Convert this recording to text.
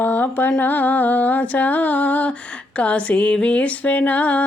పాపనాశ Kashi Viswanatha.